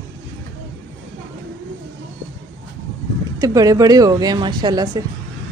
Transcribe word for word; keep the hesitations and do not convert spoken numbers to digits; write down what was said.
कितने बड़े बड़े हो गए हैं माशाल्लाह से।